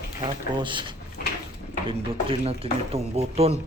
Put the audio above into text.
Tapos, pindutin natin itong button.